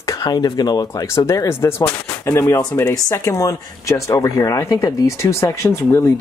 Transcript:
Kind of gonna look like. So there is this one, and then we also made a second one just over here, and I think that these two sections really